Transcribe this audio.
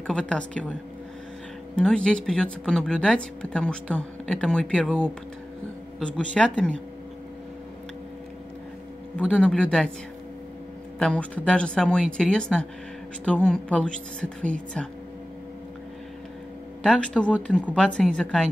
Вытаскиваю. Но здесь придется понаблюдать, потому что это мой первый опыт с гусятами. Буду наблюдать, потому что даже самой интересно, что получится с этого яйца. Так что вот инкубация не заканчивается.